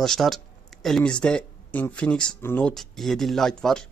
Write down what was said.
Arkadaşlar, elimizde Infinix Note 7 Lite var.